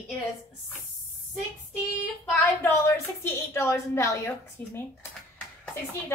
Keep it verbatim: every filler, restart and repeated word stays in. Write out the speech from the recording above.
It is sixty-five dollars, sixty-eight dollars in value, excuse me. sixty-eight.